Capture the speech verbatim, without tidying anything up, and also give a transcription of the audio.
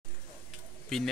പിന്നെ.